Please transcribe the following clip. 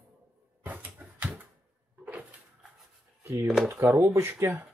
Такие вот коробочки.